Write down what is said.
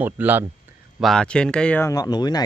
Một lần. Và trên cái ngọn núi này.